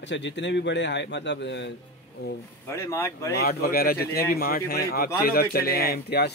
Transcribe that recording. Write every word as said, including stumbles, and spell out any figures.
अच्छा, जितने भी बड़े हाई मतलब बड़े मार्ट बड़े मार्ट वगैरह जितने भी मार्ट हैं, आप चेज़अप चले हैं, इम्तियाज।